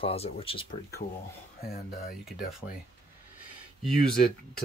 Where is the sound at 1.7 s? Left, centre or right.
Left.